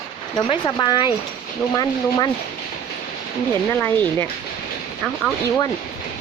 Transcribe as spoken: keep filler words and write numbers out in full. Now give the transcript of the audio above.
เดี๋ยวไม่สบาย ดูมัน ดูมัน มันเห็นอะไรอีกเนี่ย เอาเอาอีอ้วน